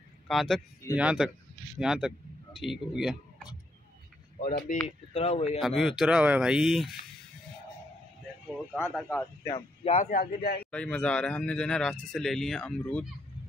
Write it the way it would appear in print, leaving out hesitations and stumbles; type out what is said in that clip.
कहाँ तक? यहाँ तक, यहाँ तक। ठीक हो गया। और अभी उतरा हुआ है, अभी उतरा हुआ है भाई। देखो कहाँ तक आ सकते हैं हम, यहाँ से आगे जाएंगे। बड़ा ही मज़ा आ रहा है। हमने जो है ना रास्ते से ले लिए हैं अमरूद।